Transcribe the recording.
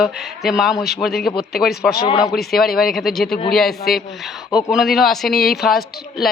যে মা মহিষমর্দিনীকে প্রত্যেকবার স্পর্শ প্রণাম করি, সেবার এবার এখানে যেহেতু গুড়িয়া এসছে, ও কোনোদিনও আসেনি, এই ফার্স্ট।